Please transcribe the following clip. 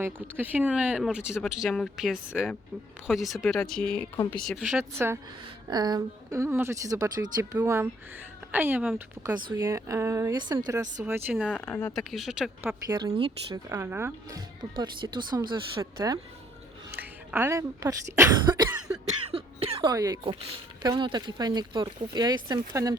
Krótkie filmy. Możecie zobaczyć, jak mój pies chodzi sobie, radzi, kąpie się w rzece. Możecie zobaczyć, gdzie byłam. A ja Wam tu pokazuję. Jestem teraz, słuchajcie, na takich rzeczach papierniczych, ala. Popatrzcie, tu są zeszyty. Ale patrzcie, ojejku, pełno takich fajnych worków. Ja jestem fanem.